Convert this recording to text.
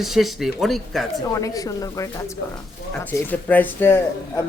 শেষ নেই, অনেক কাজ। অনেক সুন্দর করে কাজ করা। আচ্ছা, এটা প্রাইসটা।